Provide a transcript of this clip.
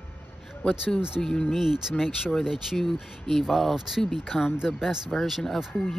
What tools do you need to make sure that you evolve to become the best version of who